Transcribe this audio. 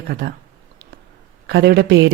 കഥ. കഥയുടെ പേര്.